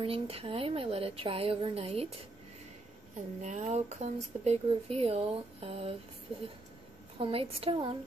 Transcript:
Morning time, I let it dry overnight, and now comes the big reveal of the homemade stone.